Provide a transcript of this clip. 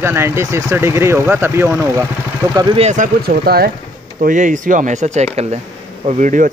96 degree होगा तभी on होगा। तो कभी भी ऐसा कुछ होता है तो ये ECU हमेशा चेक कर लें। और वीडियो।